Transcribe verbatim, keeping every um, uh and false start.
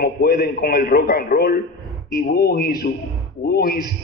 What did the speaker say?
Pueden con el rock and roll y boogies, boogies.